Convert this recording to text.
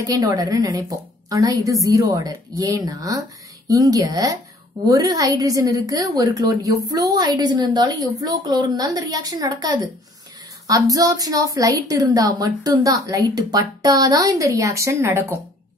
Second ஆர்டர்னு நினைப்போம். ஆனா இது ஜீரோ ஆர்டர். ஏன்னா இங்க ஒரு ஹைட்ரஜன் இருக்கு, ஒரு குளோரின். எவ்வளோ ஹைட்ரஜன் இருந்தாலும் எவ்வளோ குளோரின் இருந்தாலும் இந்த ரியாக்ஷன் நடக்காது. Absorption of light இருந்தா மட்டும்தான், லைட் பட்டாதான் இந்த ரியாக்ஷன் நடக்கும்.